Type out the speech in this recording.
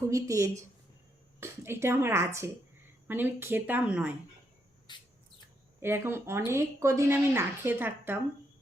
খুবই তেজ, এটা আমার আছে, মানে আমি খেতাম নয়, এরকম অনেক কদিন আমি না খেয়ে থাকতাম।